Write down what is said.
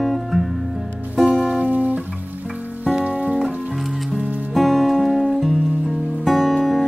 (no speech)